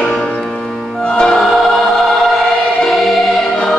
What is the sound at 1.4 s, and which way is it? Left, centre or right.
Choir, centre.